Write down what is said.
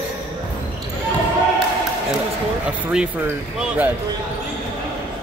And a 3 for red.